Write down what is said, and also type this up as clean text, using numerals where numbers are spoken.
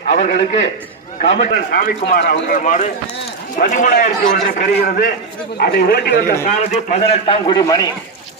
அவர்களுக்கு கமிட்டர் சாமிக்குமார் அவர்கள் மாடு 13,001 பெறுகிறது. அதை ஓட்டி வந்த சாரதி 18ஆம் குடி மணி.